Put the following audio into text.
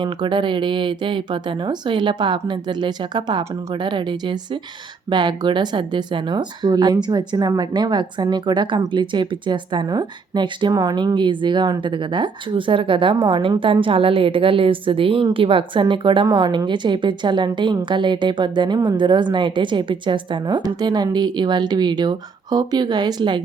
నేను కూడా రెడీ అయితే అయిపోతాను. సో ఇలా పాప నిద్ర లేచాక పాపను కూడా రెడీ చేసి బ్యాగ్ కూడా సర్దేశాను. స్కూల్ నుంచి వచ్చిన వెంటనే వర్క్స్ అన్నీ కూడా కంప్లీట్ చేయించేస్తాను. Next day morning ఈజీగా ఉంటుంది కదా. చూసారు కదా, మార్నింగ్ తను చాలా లేట్గా లేస్తుంది. ఇంక ఈ వర్క్స్ అన్నీ కూడా మార్నింగే చేయించాలంటే ఇంకా లేట్ అయిపోద్దని ముందు రోజు నైటే చేయించేస్తాను. అంతేనండి ఇవాళ video. Hope you guys like.